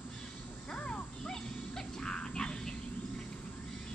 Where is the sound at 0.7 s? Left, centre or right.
Left.